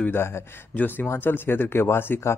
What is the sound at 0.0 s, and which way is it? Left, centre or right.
A man's voice, left.